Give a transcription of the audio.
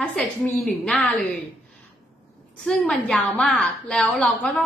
Passage มีหนึ่งหน้าเลย ซึ่งมันยาวมาก แล้วเราก็ต้อง